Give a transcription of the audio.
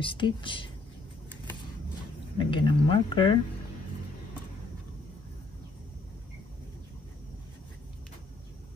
Stitch. Lagyan ng marker.